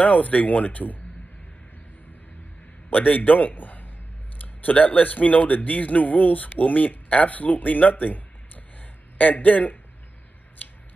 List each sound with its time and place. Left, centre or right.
0.0 s speech: left
2.9 s a man's voice: left
9.2 s speech: left